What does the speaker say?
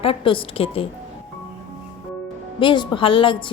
Toast খেতে। বেশ ভাল লাগছিল।